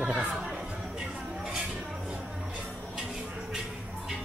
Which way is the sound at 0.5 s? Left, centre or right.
Centre.